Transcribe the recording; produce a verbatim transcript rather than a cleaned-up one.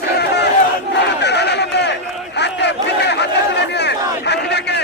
হাতে হাতে তুলে নিয়ে হাসিনাকে।